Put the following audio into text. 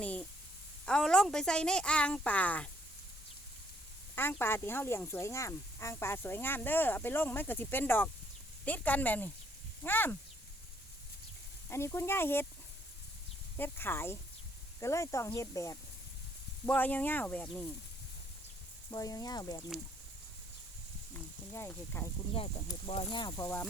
นี่ เอาลงไปใส่ในอ่างปลา อ่างปลาที่เฮาเลี้ยงสวยงาม อ่างปลาสวยงามเด้อ เอาไปลงมันก็สิเป็นดอกติดกันแบบนี้ งาม อันนี้คุณยายเฮ็ดขาย ก็เลยต้องเฮ็ดแบบบ่อยาวๆแบบนี้ บ่อยาวๆแบบนี้ คุณยายเฮ็ดขาย คุณยายต้องเฮ็ดบ่อยาว เพราะว่า